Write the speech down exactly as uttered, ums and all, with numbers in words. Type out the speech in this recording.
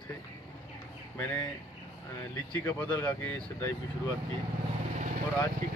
थे। मैंने लीची का पौधा लगा के इस ड्राइव की शुरुआत की और आज की।